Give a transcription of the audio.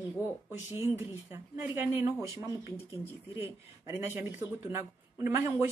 Otjiingirisa. Nu arikanee noho tji mamu pindike ndji isiree, mara oviṋa tjiva mbi tu sokutuna ko. Omundu ma hongo.